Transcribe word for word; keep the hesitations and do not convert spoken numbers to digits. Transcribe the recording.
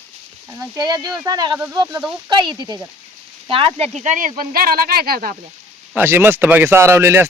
आणि मग त्याच्या दिवस संध्याकाळचं झोपलं तर उपकाय येते त्याच्यात. त्या असल्या ठिकाणी पण घराला काय करता आपल्या? अशी मस्त बाकी सारावलेली असते.